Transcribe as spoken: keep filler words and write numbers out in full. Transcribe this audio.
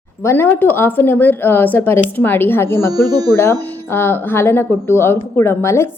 One hour to half an hour ಸ್ವಲ್ಪ rest ಮಾಡಿ, ಹಾಗೆ ಮಕ್ಕಳಿಗೂ ಕೂಡ ಹಾಲನ್ನು ಕೊಟ್ಟು ಅವ್ರಿಗೂ ಕೂಡ ಮಲಗಿಸಿ.